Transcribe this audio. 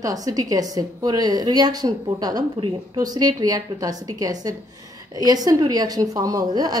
Acetic acid ஒரு reaction போட்டால் தான் புரியும். Tosylate react with acetic acid, SN2 reaction form ஆகுது.